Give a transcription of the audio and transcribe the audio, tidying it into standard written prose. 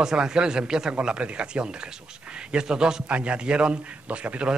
Los evangelios empiezan con la predicación de Jesús. Y estos dos añadieron los capítulos.